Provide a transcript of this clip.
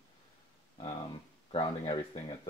Grounding everything at